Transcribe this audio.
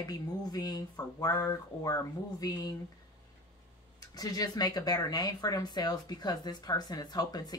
Maybe moving for work or moving to just make a better name for themselves, because this person is hoping to